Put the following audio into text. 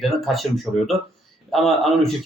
Kaçırmış oluyordu. Ama anonim şirket